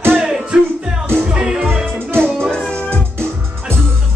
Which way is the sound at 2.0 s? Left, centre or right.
Right.